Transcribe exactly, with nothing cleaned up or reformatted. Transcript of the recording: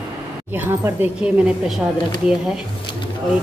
यहाँ पर देखिए मैंने प्रसाद रख दिया है और।